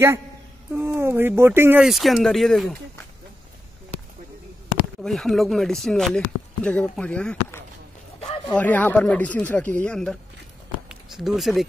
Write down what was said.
क्या? ओ भाई बोटिंग है इसके अंदर, ये देखो। तो भाई हम लोग मेडिसिन वाले जगह पर पहुंच गए हैं और यहाँ पर मेडिसिन रखी गई है अंदर, दूर से देख।